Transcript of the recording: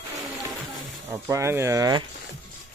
Apaan ya?